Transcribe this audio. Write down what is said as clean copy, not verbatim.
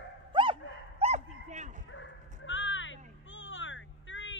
Down. 5, 4, 3.